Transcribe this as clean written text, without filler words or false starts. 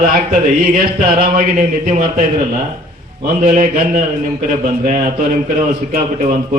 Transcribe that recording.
ಆಗ್ತದೆ. ಈಗ ಎಷ್ಟು ಆರಾಮಾಗಿ ನೀವು ನಿದ್ದೆ ಮಾಡ್ತಾ ಇದ್ರಲ್ಲ, ಒಂದ್ ವೇಳೆ ಗನ್ ನಿಮ್ ಕಡೆ ಬಂದ್ರೆ ಅಥವಾ ನಿಮ್ ಕಡೆ ಒಂದು ಸಿಕ್ಕಾಪಟ್ಟೆ 1 ಕೋಟಿ.